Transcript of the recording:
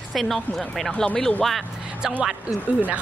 เส้นนอกเมืองไปเนาะเราไม่รู้ว่าจังหวัดอื่นๆนะ